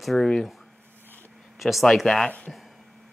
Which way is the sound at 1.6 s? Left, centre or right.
Centre.